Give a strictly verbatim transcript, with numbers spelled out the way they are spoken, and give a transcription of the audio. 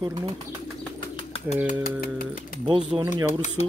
Torunu e, Bozdoğan'ın yavrusu.